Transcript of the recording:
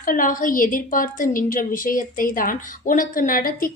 நாட்களாக எதிர்பார்த்து நின்ற விஷயத்தை தான் உனக்கு நடத்தி.